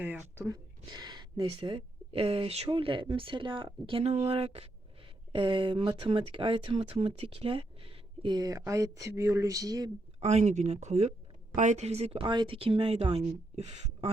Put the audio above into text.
Yaptım. Neyse. Şöyle mesela genel olarak matematik, AYT matematikle AYT biyolojiyi aynı güne koyup AYT fizik ve AYT kimyayı da aynı.